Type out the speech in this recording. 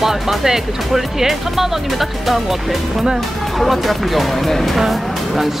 맛의 그 저 퀄리티에 3만 원이면 딱 적당한 것 같아. 이거는 퀄리티 같은 경우에는 한.